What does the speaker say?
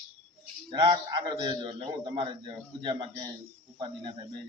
જરાક આગળ બેસજો એટલે હું તમારે જ પૂજામાં ક્યાંય ઉપાધિ ના થાય. બે.